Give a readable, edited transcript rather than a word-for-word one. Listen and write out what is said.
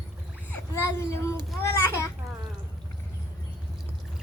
બાજુલે મુક બોલાયા. હા.